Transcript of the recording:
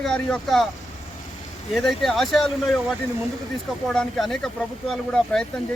గారి యొక్క ఏదైతే ఆశయాలు ఉన్నాయో వాటిని ముందుకు తీసుకుపోవడానికి అనేక ప్రభుత్వాలు కూడా ప్రయత్నం.